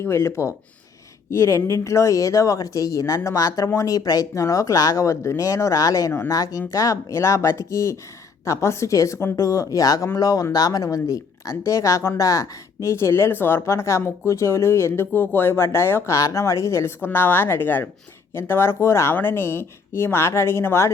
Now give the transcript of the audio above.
వెళ్ళిపో. ఈ రెండింటిలో ఏదో ఒకటి చెయ్యి. నన్ను మాత్రము నీ ప్రయత్నంలోకి లాగవద్దు. నేను రాలేను. నాకింకా ఇలా బతికి తపస్సు చేసుకుంటూ యాగంలో ఉందామని ఉంది. అంతేకాకుండా నీ చెల్లెలు శూర్పణఖ ముక్కు చెవులు ఎందుకు కోయబడ్డాయో కారణం అడిగి తెలుసుకున్నావా అని అడిగాడు. ఇంతవరకు రావణుని ఈ మాట అడిగిన వాడు.